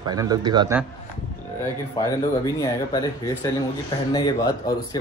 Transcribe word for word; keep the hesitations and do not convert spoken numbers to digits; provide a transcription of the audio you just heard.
Final look दिखाते हैं, लेकिन फाइनल लुक अभी नहीं आएगा, पहले हेयर स्टाइलिंग होगी पहनने के बाद और उसके।